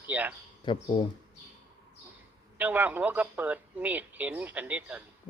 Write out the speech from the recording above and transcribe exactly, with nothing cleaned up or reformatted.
เที่ย ครับปู ยังว่าหัวก็เปิดมีดเห็นสันนิษฐาน